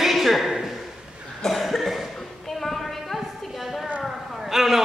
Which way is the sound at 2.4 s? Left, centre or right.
Centre.